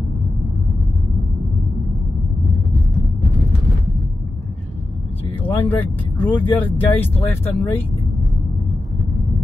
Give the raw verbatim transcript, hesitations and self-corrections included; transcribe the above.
So you got Langrigg Road there, guys, left and right.